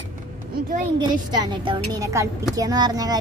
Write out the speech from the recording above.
എനിക്ക് ഭയങ്കര ഇഷ്ടമാണ് കേട്ടോ ഉണ്ണീനെ കളിപ്പിക്കുക എന്ന് പറഞ്ഞ കാര്യം.